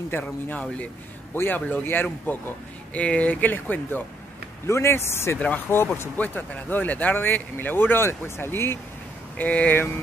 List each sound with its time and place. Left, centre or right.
0.1 s speech: left
1.3 s speech: left
2.9 s speech: left
4.6 s speech: left
5.7 s speech: left
9.4 s speech: left